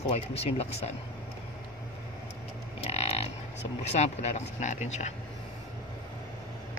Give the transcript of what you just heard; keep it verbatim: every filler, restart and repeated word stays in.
Kung gusto yung laksan. Yan. So, for example, lalaksan natin siya.